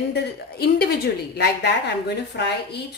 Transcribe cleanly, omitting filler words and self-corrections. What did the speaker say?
Individually like that, I'm going to fry each.